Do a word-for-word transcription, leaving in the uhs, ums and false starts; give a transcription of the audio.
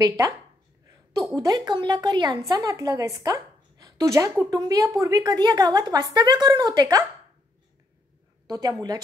बेटा, तू उदय कमलाकर यांचा नातलग आहेस का? तुझ्या कुटुंबीय पूर्वी कधी या गावात वास्तव्य करून होते का? तो त्या मुलाच्या.